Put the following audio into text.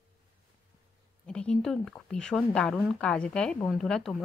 এটা কিন্তু ভীষণ দারুণ কাজ দেয় বন্ধুরা, তোমরা।